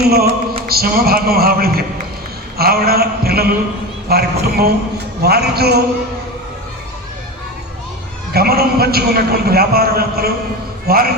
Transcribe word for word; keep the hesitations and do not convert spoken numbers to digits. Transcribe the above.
సింహభాగం ఆవిడది. ఆవిడ, పిల్లలు, వారి కుటుంబం, వారితో గమనం పంచుకున్నటువంటి వ్యాపారవేత్తలు, వారి.